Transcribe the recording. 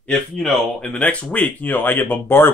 If, you know, in the next week, you know, I get bombarded